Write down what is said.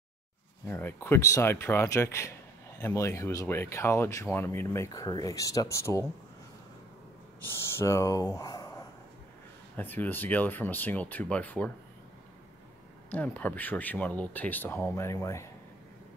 All right, quick side project. Emily, who is away at college, wanted me to make her a step stool. So I threw this together from a single 2x4. I'm probably sure she wanted a little taste of home anyway.